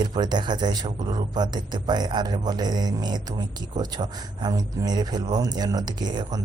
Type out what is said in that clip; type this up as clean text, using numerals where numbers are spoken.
এরপরে দেখা যায় সবগুলো রূপা দেখতে পায় আর বলে, মেয়ে তুমি কি করছো, আমি মেরে ফেলবো। অন্যদিকে এখন।